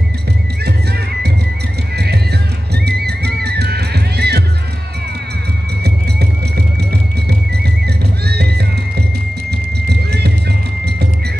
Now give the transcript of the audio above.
(no speech)